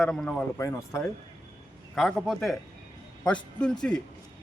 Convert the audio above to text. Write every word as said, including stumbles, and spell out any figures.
ఉన్న వాళ్ళ పైన వస్తాయి. కాకపోతే ఫస్ట్ నుంచి.